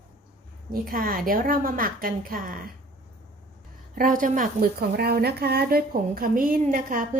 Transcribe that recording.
นี่ค่ะ เดี๋ยวเรามาหมักกันค่ะ เราจะหมักหมึกของเรานะคะ ด้วยผงขมิ้นนะคะ